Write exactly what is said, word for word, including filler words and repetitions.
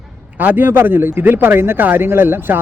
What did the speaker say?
ആദ്യമേ പറഞ്ഞല്ലോ, ഇതിൽ പറയുന്ന കാര്യങ്ങളെല്ലാം.